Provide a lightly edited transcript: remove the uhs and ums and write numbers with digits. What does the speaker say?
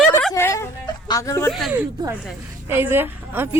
আগের বারটা জুত হয়ে যায়। এই যে আমার।